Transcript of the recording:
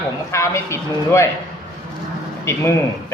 ผมข้าวไม่ติดมือด้วย ติดมือ